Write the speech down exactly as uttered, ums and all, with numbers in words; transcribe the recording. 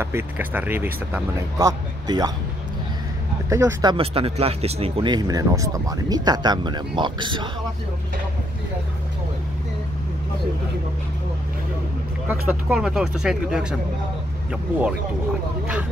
Pitkästä rivistä tämmönen kattia. Että jos tämmöstä nyt lähtisi niin kuin ihminen ostamaan, niin mitä tämmönen maksaa? kaksituhattakolmetoista seitsemänkymmentäyhdeksän ja puoli tuhatta.